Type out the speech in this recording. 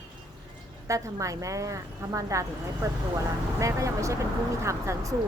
แต่ทำไมแม่พระมารดาถึงไม่เปิดตัวล่ะ แม่ก็ยังไม่ใช่เป็นผู้มีธรรมชั้นสู